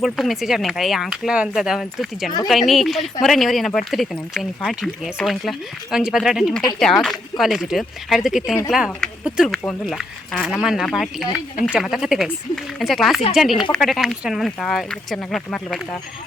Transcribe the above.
ಬೊಲ್ಪುಗ್ message ಆಡ್ನೆ ಅಂಕ್ಲ ಅಂತದ ತುತ್ತಿಜ್ಜನ. ಬೊಕ್ಕ ಇನಿ ಮೊರನಿ ಏನ ಬರ್ತ್ಡೇ ಇತ್ತು ನಂಚೆ ಇನಿ ಪಾರ್ಟಿ ಉಂಟಿಗೆ. ಸೊ ಎಂಕ್ಲ ಒಂಜಿ 12 ಗಂಟೆ ಮುಟ್ಟ ಇತ್ತೆ ಕಾಲೇಜ್. ಅರ್ಧಕ್ಕಿತ್ತೆ ಎಂಕ್ಲ ಪುತ್ತೂರ್ಗು ಪೋಂದುಲ್ಲ ನಮ್ಮನ್ನ ಪಾರ್ಟಿ. ಅಂಚ ಮತ್ತೆ ಕತೆ ಗೈಸ್. ಅಂಚ ಕ್ಲಾಸ್ ಇಜ್ಜಂಡಿ ಇನಿ ಪೊಕ್ಕಡೆ ಟೈಮ್ ಸ್ಪೆಂಡ್ ಮಂತ ಲೆಕ್ಚರ್ನಾಗ ಮರ್ಲು ಬತ್ತ.